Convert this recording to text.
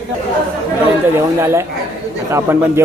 सगळ्यांचं जेवण झालं आहे, आता आपण पण जेवण.